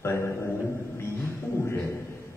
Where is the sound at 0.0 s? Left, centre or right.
Left.